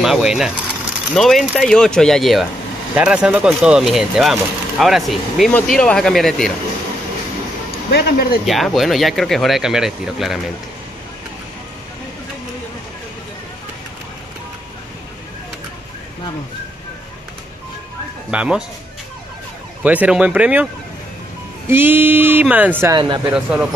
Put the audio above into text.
Más buena. 98 ya lleva. Está arrasando con todo, mi gente. Vamos. Ahora sí, mismo tiro, vas a cambiar de tiro. Voy a cambiar de tiro. Ya, bueno, ya creo que es hora de cambiar de tiro, claramente. Vamos. Vamos. ¿Puede ser un buen premio? Y manzana, pero solo por